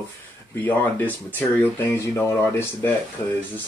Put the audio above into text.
Beyond this material things, you know, and all this and that, because it's